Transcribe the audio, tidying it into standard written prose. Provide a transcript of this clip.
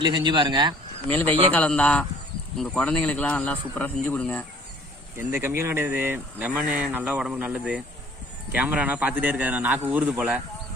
இட்லி செஞ்சு பாருங்க. மேலும் வெய்ய காலம் தான், உங்கள் குழந்தைங்களுக்கெல்லாம் நல்லா சூப்பராக செஞ்சு கொடுங்க. எந்த கெமிக்கலும் கிடையாது. லெமனு நல்லா உடம்புக்கு நல்லது. கேமரானா பார்த்துட்டே இருக்காரு, நாக்கு ஊறுது போல.